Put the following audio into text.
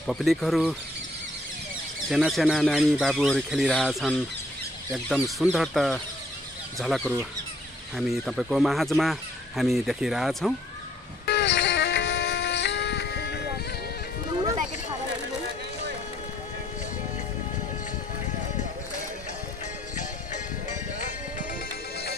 पब्लिकहरू साना साना नानी बाबुहरू खेलिरहेछन्। एकदम सुन्दरता झलकहरू हामी तपाईको माझमा हामी देखिरहेछौँ।